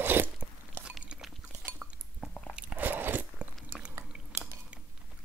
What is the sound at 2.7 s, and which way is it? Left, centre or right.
Biting, right.